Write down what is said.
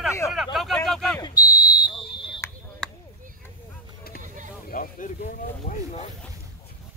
It up, put it up. Go, go, go, go. Y'all steady going all the way now.